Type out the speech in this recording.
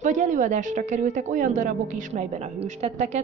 Vagy előadásra kerültek olyan darabok is, melyben a hőstetteket.